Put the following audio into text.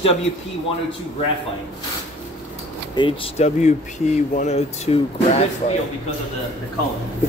HWP 102 graphite. HWP 102 graphite. This wheel because of the color.